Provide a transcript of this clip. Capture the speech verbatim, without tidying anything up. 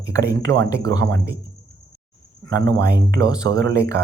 ఇక్కడ ఇంట్లో అంటే గృహం అండి. నన్ను మా ఇంట్లో సోదరులే కాదు.